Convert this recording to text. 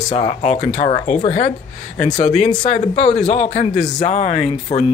Alcantara overhead. And so the inside of the boat is all kind of designed for